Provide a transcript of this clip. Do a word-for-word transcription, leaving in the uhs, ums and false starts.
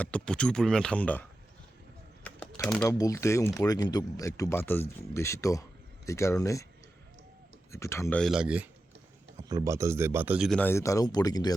আর তো প্রচুর পরিমাণ ঠান্ডা। ঠান্ডা বলতে উপরে কিন্তু একটু বাতাস বেশি, তো এই কারণে একটু ঠান্ডাই লাগে। আপনার বাতাস দেয়, বাতাস যদি না দেয় তাহলে উপরে কিন্তু।